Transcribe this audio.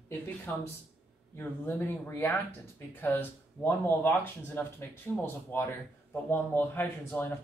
It becomes your limiting reactant because 1 mole of oxygen is enough to make 2 moles of water, but 1 mole of hydrogen is only enough.